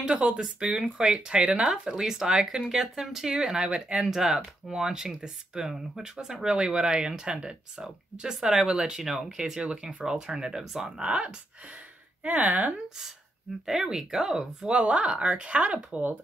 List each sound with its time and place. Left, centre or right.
0.0 s speech: right
9.4 s speech: right
11.1 s speech: right
12.2 s speech: right
13.7 s speech: centre
14.7 s speech: right